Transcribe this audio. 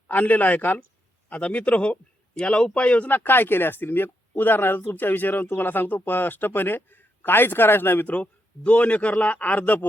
आणलेला आहे काल. आता मित्र हो, याला उपाययोजना काय केल्या असतील, मी एक उदाहरणार्थ तुमच्या विषयावर तुम्हाला सांगतो स्पष्टपणे. काहीच करायचं नाही मित्र. 2 एकरला अर्ध.